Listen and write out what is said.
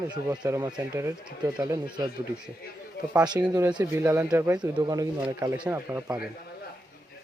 সুভাষ সেন্টারের তৃতীয় তলায় নুসরাত বুটিক্সে। তো পাশে কিন্তু রয়েছে বিলাল এন্টারপ্রাইজ, ওই দোকানে কিন্তু অনেক কালেকশন আপনারা পাবেন।